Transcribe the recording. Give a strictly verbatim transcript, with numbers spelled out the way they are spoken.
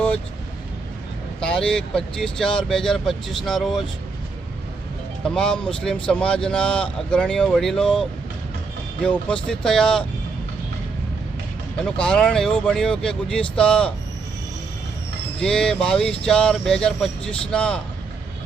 રોજ તારીખ પચીસ ચાર બે હજાર પચીસના રોજ તમામ મુસ્લિમ સમાજના અગ્રણીઓ, વડીલો જે ઉપસ્થિત થયા, એનું કારણ એવું બન્યું કે ગુજિસ્તા જે બાવીસ ચાર બે હજાર પચીસના.